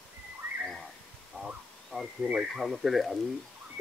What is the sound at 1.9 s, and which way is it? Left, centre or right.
Speech, centre.